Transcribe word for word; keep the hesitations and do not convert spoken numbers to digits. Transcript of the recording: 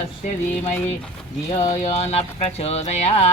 ధీమహి ధియో యో న ప్రచోదయాత్.